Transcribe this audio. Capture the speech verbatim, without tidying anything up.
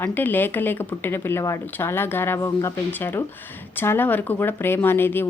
అంటే లేక లేక పుట్టిన పిల్లవాడు, చాలా గారాబంగా పెంచారు. చాలా వరకు కూడా ప్రేమ అనేది.